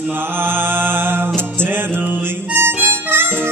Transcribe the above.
Smile tenderly.